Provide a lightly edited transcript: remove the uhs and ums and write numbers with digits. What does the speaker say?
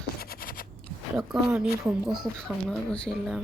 แล้วก็นี่ผมก็ครบ200%แล้ว